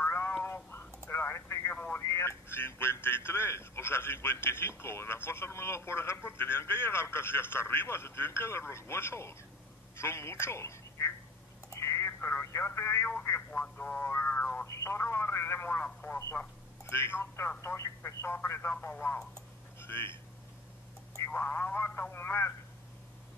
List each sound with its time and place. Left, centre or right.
0.0 s a sound: left
0.4 s telephone: left
2.0 s speech: left
11.7 s telephone: left
13.7 s a sound: left
14.7 s speech: left
15.8 s speech: left
16.2 s speech: left
21.2 s speech: left